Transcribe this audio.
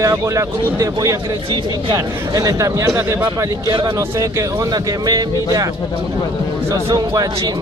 Hago la cruz, te voy a crucificar. En esta mierda te va para la izquierda, no sé qué onda que me mira. Sos un guachín.